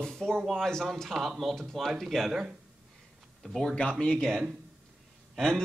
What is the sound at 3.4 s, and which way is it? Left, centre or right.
Speech, centre.